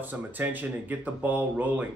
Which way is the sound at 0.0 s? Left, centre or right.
Right.